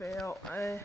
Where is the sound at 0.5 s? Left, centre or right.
Left.